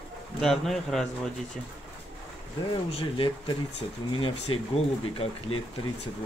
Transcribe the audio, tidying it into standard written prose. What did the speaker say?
Давно их разводите? Да, уже лет 30. У меня все голуби как лет 30.